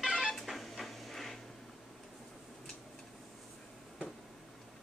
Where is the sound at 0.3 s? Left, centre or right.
Centre.